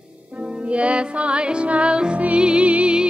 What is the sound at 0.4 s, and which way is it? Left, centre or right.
Music, right.